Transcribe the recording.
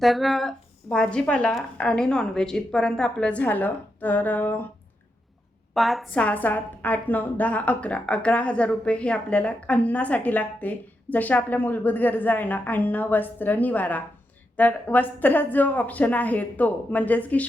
तर भाजीपाला आणि नॉनव्हेज इथपर्यंत आपलं झालं. तर 5, 6, 7, 8, 9, 10, 11, 11,000 रुपये हे आपल्याला अन्नासाठी लागते. जशा आपल्या मूलभूत गरजा आहे ना, अन्न, वस्त्र, निवारा. तर वस्त्र जो ऑप्शन आहे तो म्हणजेच की.